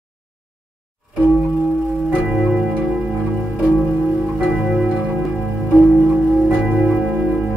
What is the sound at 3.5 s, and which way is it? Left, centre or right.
Music, centre.